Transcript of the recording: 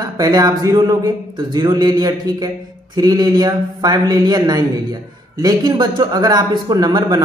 पहले आप 0 लोगे तो 0 ले लिया, ठीक है, 3 ले लिया, 5 ले लिया, 9 ले लिया। लेकिन बच्चों अगर आप इसको नंबर